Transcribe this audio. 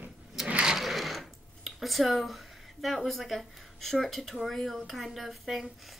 So that was like a short tutorial kind of thing.